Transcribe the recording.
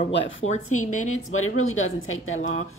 What, 14 minutes? But it really doesn't take that long.